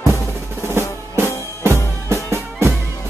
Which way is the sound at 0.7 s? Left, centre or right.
Right.